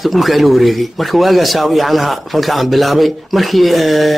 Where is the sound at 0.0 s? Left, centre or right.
Centre.